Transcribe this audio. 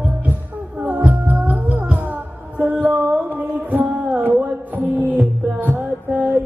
ฉลองให้ข้าวันที่ปลาใจ